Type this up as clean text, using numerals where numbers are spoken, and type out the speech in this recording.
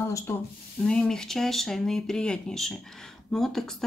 Что наимягчайшие, наиприятнейшие. Ну вот и, кстати,